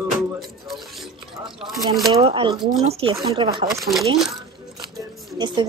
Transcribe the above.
Vean, veo algunos que ya están rebajados también. Este es